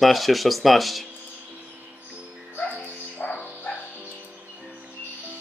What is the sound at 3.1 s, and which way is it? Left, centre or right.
Music, left.